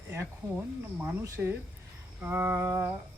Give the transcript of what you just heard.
এখন মানুষের।